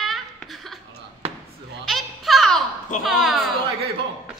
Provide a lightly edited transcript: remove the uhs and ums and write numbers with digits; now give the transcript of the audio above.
好了，四花。哎，碰！四花也可以碰。